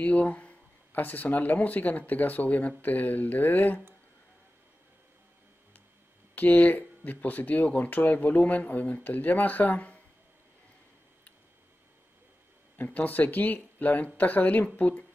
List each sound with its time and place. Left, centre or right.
0.0 s speech: left
6.3 s speech: left
12.7 s speech: left